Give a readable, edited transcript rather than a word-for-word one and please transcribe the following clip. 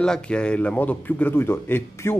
che è il modo più gratuito e più